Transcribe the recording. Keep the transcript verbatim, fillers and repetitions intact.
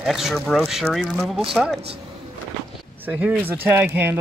Extra brochure removable sides. So here is the tag handle.